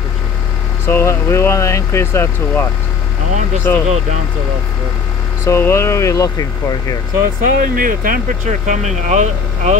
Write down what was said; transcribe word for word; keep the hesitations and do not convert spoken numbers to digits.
So uh, we want to increase that to what? I want this So- to go down to about forty. So what are we looking for here? So it's telling me the temperature coming out out.